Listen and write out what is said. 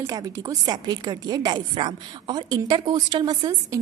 Cavity को separate करती है डायफ्राम। और इंटरकोस्टल मसल्स।